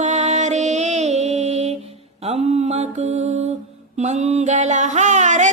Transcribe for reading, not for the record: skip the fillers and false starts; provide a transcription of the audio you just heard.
వారే అమ్మకు మంగళహారతి.